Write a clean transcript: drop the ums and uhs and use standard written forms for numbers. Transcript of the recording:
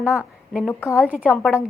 నిన్ను కాల్చి చంపడం.